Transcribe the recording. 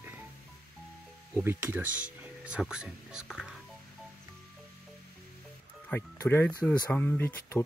おびき出し作戦ですから。はい、とりあえず3匹取